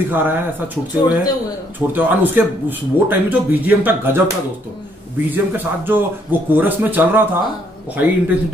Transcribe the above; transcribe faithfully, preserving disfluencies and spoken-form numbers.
दिखा रहा है ऐसा छुटते हुए छोड़ते हुए। छोड़ते हुए। और उसके उस, वो टाइम में जो बीजीएम था गजब था दोस्तों। बीजीएम के साथ जो वो कोरस में चल रहा था, वो हाई इंटेंसिटी।